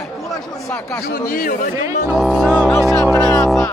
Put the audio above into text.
Essa caixa Juninho, vai tomar no cu. Não se atrasa.